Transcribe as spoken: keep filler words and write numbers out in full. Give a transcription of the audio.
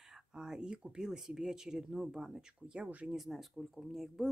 А, и купила себе очередную баночку. Я уже не знаю, сколько у меня их было.